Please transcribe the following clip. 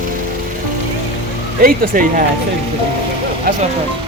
এই তো সেই, হ্যাঁ সেই। আসো আসো আসো।